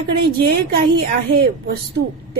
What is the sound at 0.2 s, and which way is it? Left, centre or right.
Speech, right.